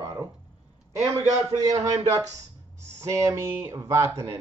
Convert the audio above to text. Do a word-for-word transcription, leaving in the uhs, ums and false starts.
Auto. And we got for the Anaheim Ducks, Sami Vatanen.